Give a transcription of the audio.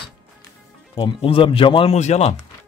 Von unserem Jamal Musiala.